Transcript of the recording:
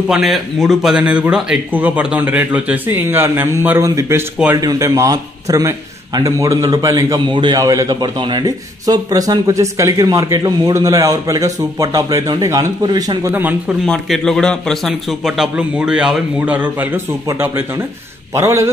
3.10 అనేది కూడా ఎక్కువగా పడుతూ ఉండే రేట్లు వచ్చేసి. ఇంకా number 1 the best quality ఉంటే మాత్రమే అంటే 300 రూపాయలు ఇంకా 350 అయితే పడుతూ ఉన్నాయండి. సో ప్రస్తుతానికి వచ్చేసి కలికిరి మార్కెట్లో 350 రూపాయలుగా సూపర్ టాప్లు అయితే ఉంటాయి. ఇంకా అనంతపూర్ విషయానికి వద్దాం. అనంతపూర్ మార్కెట్లో కూడా ప్రస్తుతానికి సూపర్ టాప్లు 350, 360 రూపాయలుగా సూపర్ టాప్లు అయితే ఉన్నాయి. పర్వాలేదు.